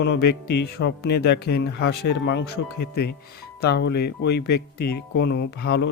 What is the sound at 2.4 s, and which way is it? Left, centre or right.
Speech, left.